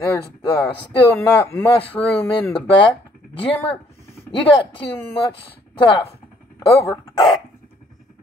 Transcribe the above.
There's still not mushroom in the back. Jimmer, you got too much tough. Over.